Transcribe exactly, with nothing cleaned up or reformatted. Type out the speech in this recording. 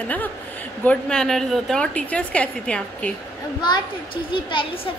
है ना, good manners होते हैं। और टीचर्स कैसी थी आपकी? बहुत अच्छी थी। पहले सब।